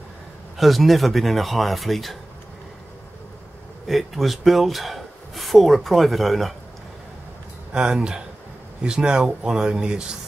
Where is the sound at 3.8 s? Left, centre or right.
Centre.